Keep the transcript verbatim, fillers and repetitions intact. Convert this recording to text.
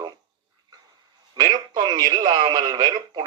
விருப்பம் இல்லாமல் வெறுப்பு.